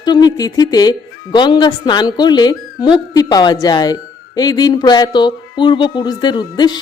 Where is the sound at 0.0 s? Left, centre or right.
Centre.